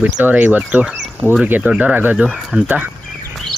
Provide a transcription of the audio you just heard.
ಬಿಟ್ಟವರೇ ಇವತ್ತು ಊರಿಗೆ ದೊಡ್ಡವರಾಗೋದು ಅಂತ.